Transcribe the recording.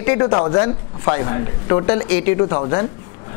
82,500, total 82,000।